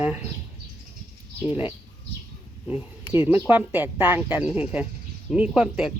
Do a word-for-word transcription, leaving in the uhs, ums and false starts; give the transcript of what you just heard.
นี่แหละ นี่ที่มันความแตกต่างกันเห็นค่ะมีความแตก